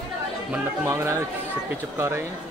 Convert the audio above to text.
मन्नत मांग रहे हैं, सिक्के चिपका रहे हैं।